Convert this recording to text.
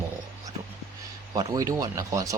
โม วัดห้วยด้วน นครส